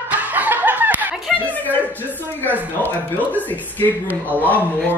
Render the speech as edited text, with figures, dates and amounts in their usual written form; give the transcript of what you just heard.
I can't even. Just so you guys know, I built this escape room a lot more.